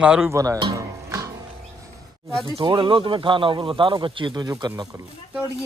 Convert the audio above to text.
आरू भी बनाया। तोड़ लो, तुम्हें खाना ऊपर बता रहा हूँ, कच्ची है, तुम्हें जो करना कर लो। तोड़िए।